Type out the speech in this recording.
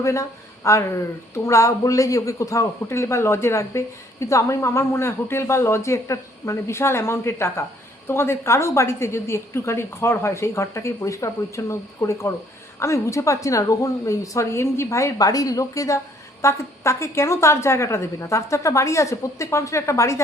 না। আর তোমরা বললে যে ওকে কোথাও হোটেলে বা লজে রাখবে, কিন্তু আমার মনে হয় হোটেল বা লজে একটা মানে বিশাল অ্যামাউন্টের টাকা। তোমাদের কারো বাড়িতে যদি একটুখানি ঘর হয়, সেই ঘরটাকেই পরিষ্কার পরিচ্ছন্ন করে করো। আমি বুঝে পাচ্ছি না রোহন, সরি, এমজি ভাইয়ের বাড়ির লোকেরা তাকে তাকে কেন তার জায়গাটা দেবে না? তার তো একটা বাড়ি আছে, প্রত্যেক মানুষের একটা বাড়ি।